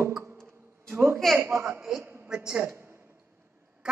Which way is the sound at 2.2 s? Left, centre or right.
Centre.